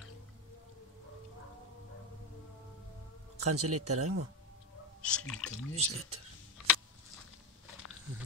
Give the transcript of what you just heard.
Qancha litr bu? 3 litr. 3 litr.